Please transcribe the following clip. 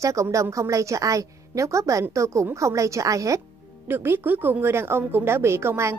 Ra cộng đồng không lây cho ai. Nếu có bệnh tôi cũng không lây cho ai hết. Được biết, cuối cùng người đàn ông cũng đã bị công an.